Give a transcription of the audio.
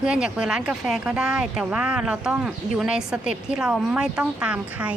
เพื่อนอยากเปิดร้านกาแฟก็ได้ แต่ว่าเราต้องอยู่ใน step ที่เราไม่ต้องตามใคร